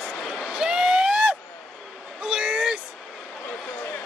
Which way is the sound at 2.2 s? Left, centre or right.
Right.